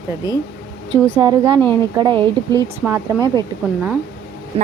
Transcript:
చూసారుగా, నేను ఇక్కడ 8 ప్లీట్స్ మాత్రమే పెట్టుకున్నా.